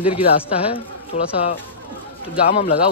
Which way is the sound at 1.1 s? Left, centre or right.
Centre.